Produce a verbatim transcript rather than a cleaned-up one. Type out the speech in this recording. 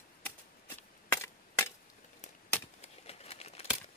(no speech)